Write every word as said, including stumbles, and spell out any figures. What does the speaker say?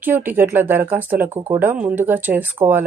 Queue టికెట్ల దరఖాస్తులకు కూడా ముందుగా చేసుకోవాలి.